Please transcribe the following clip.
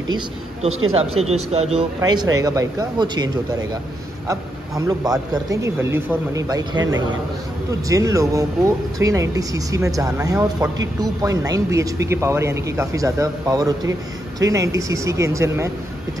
तो उसके हिसाब से जो इसका जो प्राइस रहेगा बाइक का वो चेंज होता रहेगा। अब हम लोग बात करते हैं कि value for money bike है नहीं है। तो जिन लोगों को 390 सीसी में जाना है और 42.9 bhp की पावर, यानी कि काफ़ी ज़्यादा पावर होती है 390 सीसी के इंजन में।